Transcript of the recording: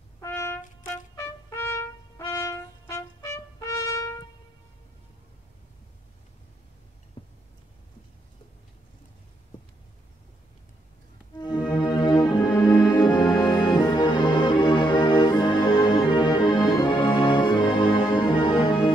(no speech)